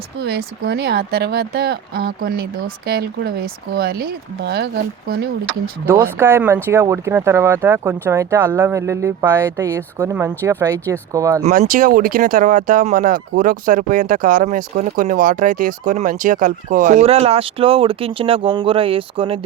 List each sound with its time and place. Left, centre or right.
0.2 s speech: right
5.8 s speech: centre
11.4 s speech: right